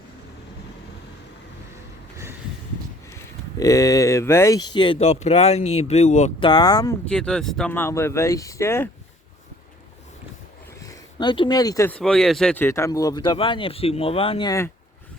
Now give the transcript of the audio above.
Wejście do pralni było tam, gdzie to jest to małe wejście. No i tu mieli te swoje rzeczy. Tam było wydawanie, przyjmowanie.